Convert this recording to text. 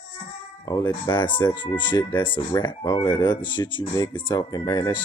All that bisexual shit, that's a wrap. All that other shit you niggas talking, man, that